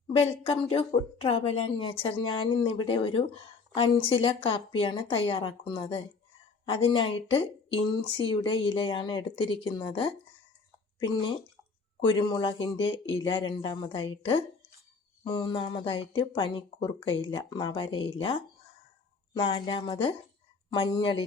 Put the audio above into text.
Welcome to food travel and nature. ഞാനിന്നിവിടെ ഒരു അഞ്ചില കാപ്പിയാണ് തയ്യാറാക്കുന്നത്. അതിനായിട്ട് ഇഞ്ചിയുടെ ഇലയാണ് എടുത്തിരിക്കുന്നത്. പിന്നെ കുരുമുളകിന്റെ ഇല രണ്ടാമതായിട്ട്, മൂന്നാമതായിട്ട് പനിക്കൂർക്ക ഇല, നവരയില, നാലാമത് മഞ്ഞളി.